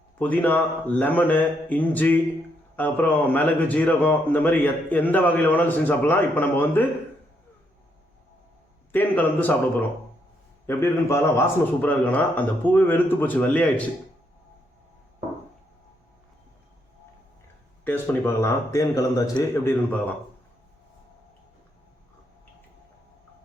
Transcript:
புதினா, லெமனு, இஞ்சி, அப்புறம் மிளகு, ஜீரகம், இந்த மாதிரி எந்த வகையில் வேணாலும் செஞ்சு சாப்பிட்லாம். இப்போ நம்ம வந்து தேன் கலந்து சாப்பிட போகிறோம். எப்படி இருக்குன்னு பார்க்கலாம். வாசனை சூப்பராக இருக்குன்னா அந்த பூவே வெளுத்து போச்சு, வெள்ளையாயிடுச்சு. டேஸ்ட் பண்ணி பார்க்கலாம். தேன் கலந்தாச்சு, எப்படி இருக்குன்னு பார்க்கலாம்.